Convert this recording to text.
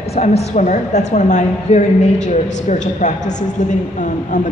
So I'm a swimmer. That's one of my very major spiritual practices, living on the